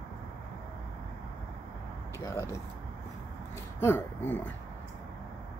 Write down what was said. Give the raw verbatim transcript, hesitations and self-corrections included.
Got it. Alright, one more.